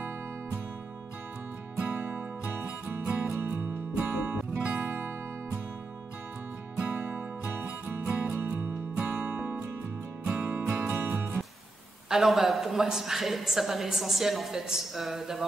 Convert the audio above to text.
Alors pour moi, ça paraît essentiel en fait d'avoir